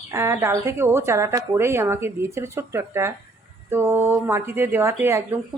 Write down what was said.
ডাল থেকে ও চারাটা করেই আমাকে দিয়েছিল ছোট্ট একটা। তো মাটিতে দেওয়াতে একদম খুব।